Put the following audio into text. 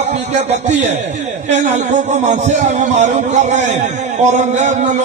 PK 32 है, इन हलकों को मानसेहरा में महरूम कर रहे हैं और।